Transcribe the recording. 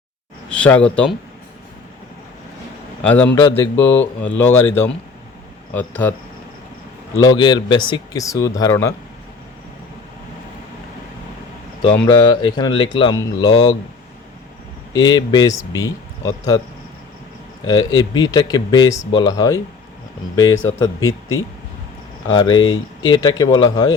স্বাগতম। আজ আমরা দেখব লগারিদম, অর্থাৎ লগের বেসিক কিছু ধারণা। তো আমরা এখানে লিখলাম লগ এ বেস বি, অর্থাৎ এই বিটাকে বেস বলা হয়, বেস অর্থাৎ ভিত্তি, আর এই এটাকে বলা হয়।